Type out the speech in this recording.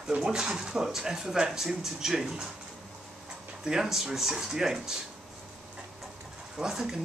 That once you put f of x into g, the answer is 68. Well, I think a